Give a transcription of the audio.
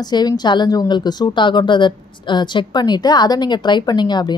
Saving challenge உங்களுக்கு suit ஆகுன்றதை check பண்ணிவிட்டு அதை நீங்கள் ட்ரை பண்ணீங்க அப்படின்னா.